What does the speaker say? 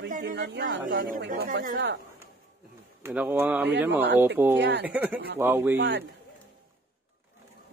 Original yan. Galing pa ibang bansa. May nakuha nga kami dyan, mga Oppo, Yan, mga Huawei. keypad.